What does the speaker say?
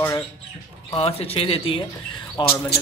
और 5 से 6 देती है। और मतलब।